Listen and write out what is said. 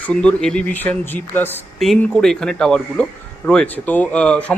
সুন্দর elevation, G+10 করে এখানে টাওয়ারগুলো রয়েছে। তো।